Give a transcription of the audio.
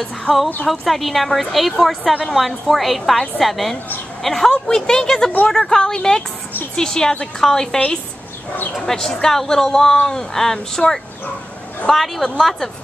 Is Hope. Hope's ID number is A4714857. And Hope, we think, is a border collie mix. You can see she has a collie face, but she's got a little long, short body with lots of